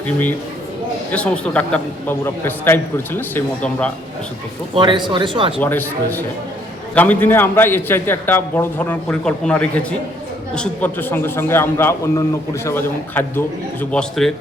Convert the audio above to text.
কৃমি, যে সমস্ত ডাক্তারবাবুরা প্রেসক্রাইব করেছিলেন সেই মতো আমরা ওষুধপত্র। ওআরএসও আছে। ওআরএস রয়েছে। আগামী দিনে আমরা এর চাইতে একটা বড় ধরনের পরিকল্পনা রেখেছি। ওষুধপত্রের সঙ্গে সঙ্গে আমরা অন্যান্য পরিষেবা যেমন খাদ্য, কিছু বস্ত্রের।